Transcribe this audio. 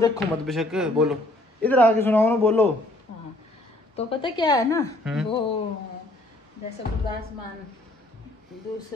देखो मत बेशक, बोलो, इधर आके सुनाओ ना, बोलो। हाँ, तो पता क्या है ना, वो जैसे गुरदास मान दूसरे।